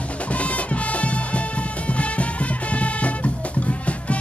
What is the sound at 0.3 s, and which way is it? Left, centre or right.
Music, left.